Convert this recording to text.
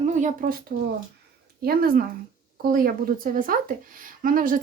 Ну, я просто, я не знаю, коли я буду це в'язати. У мене вже